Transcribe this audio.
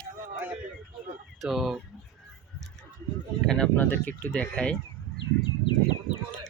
তো এখানে আপনাদেরকে একটু দেখাই।